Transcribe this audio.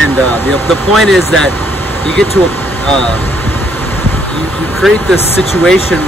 And the point is that you get to you create this situation.